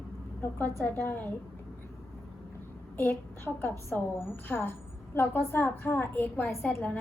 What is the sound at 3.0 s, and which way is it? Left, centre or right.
A woman's voice, left.